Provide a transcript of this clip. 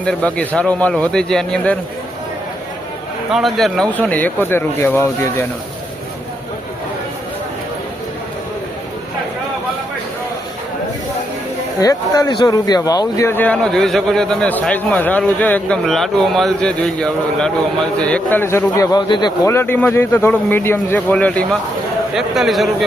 અંદર. બાકી સારો માલ હોતી છે એની અંદર. 3971 રૂપિયા ભાવ થયો છે એનો. 4100 રૂપિયા ભાવ થયો છે આનો. જોઈ શકો છો તમે, સાઈઝમાં સારું છે, એકદમ લાડવો માલ છે. જોઈ લો, લાડવો માલ છે. 4100 રૂપિયા ભાવ થયો છે. ક્વોલિટીમાં જોઈએ તો થોડુંક મીડિયમ છે ક્વોલિટીમાં. 4100 રૂપિયા.